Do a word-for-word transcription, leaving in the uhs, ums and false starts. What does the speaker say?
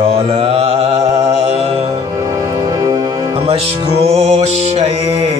عالم همش گوشه.